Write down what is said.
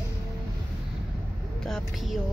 Kapio.